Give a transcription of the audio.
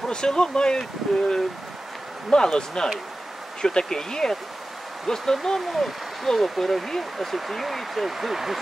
Про село мають мало знають, що таке є. В основному слово Пирогів асоціюється з.